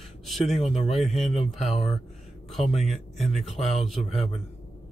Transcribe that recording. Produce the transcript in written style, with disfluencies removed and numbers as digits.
sitting on the right hand of power, coming in the clouds of heaven.